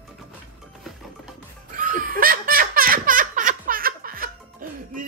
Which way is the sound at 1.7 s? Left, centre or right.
Right.